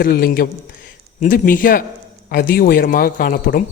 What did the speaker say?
லிங்கம் வந்து மிக அதிக உயரமாக காணப்படும்.